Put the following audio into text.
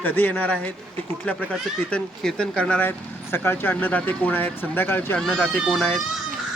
कधी येणार आहेत, ते कुठल्या प्रकारचं कीर्तन कीर्तन करणार आहेत, सकाळचे अन्नदाते कोण आहेत, संध्याकाळचे अन्नदाते कोण आहेत.